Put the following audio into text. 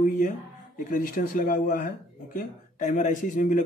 हुई है, एक रेजिस्टेंस लगा हुआ है। Okay, timer IC इसमें भी।